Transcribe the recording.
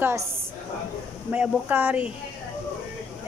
Kas. May abukari.